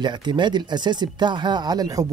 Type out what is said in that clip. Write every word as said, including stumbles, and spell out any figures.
الاعتماد الأساسي بتاعها على الحبوب.